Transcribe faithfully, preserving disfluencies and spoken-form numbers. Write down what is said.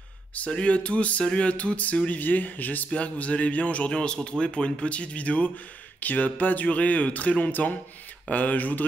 Salut à tous, salut à toutes, c'est Olivier, j'espère que vous allez bien. Aujourd'hui on va se retrouver pour une petite vidéo qui va pas durer euh, très longtemps. Euh, je voudrais